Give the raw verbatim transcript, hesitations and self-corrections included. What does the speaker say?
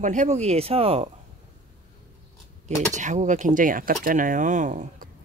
한번 해보기 위해서 이게 자구가 굉장히 아깝잖아요.